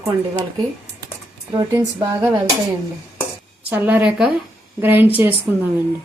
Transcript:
వాళ్ళకి ప్రోటీన్స్ బాగా వెళ్తాయండి. చల్లారాక గ్రైండ్ చేసుకుందామండి.